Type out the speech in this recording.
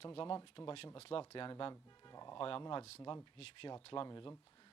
Zaman üstüm başım ıslaktı. Yani ben ayağımın acısından hiçbir şey hatırlamıyordum.